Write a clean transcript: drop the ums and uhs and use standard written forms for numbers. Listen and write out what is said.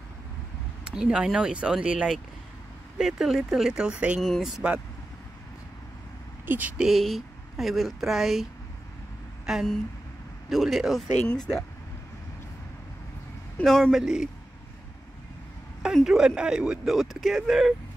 You know, I know it's only like little, little, little things, but each day I will try and do little things that normally Andrew and I would do together.